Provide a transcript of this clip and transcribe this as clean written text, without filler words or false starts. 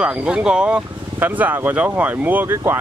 Thoảng cũng có khán giả của cháu hỏi mua cái quả.